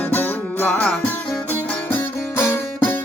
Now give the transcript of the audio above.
Bunlar.